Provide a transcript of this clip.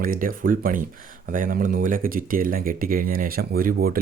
ഇതിന്റെ ഫുൾ പണിയും, അതായത് നമ്മൾ നൂലൊക്കെ ചുറ്റി എല്ലാം കെട്ടിക്കഴിഞ്ഞതിന് ശേഷം ഒരു ബോട്ടിൽ.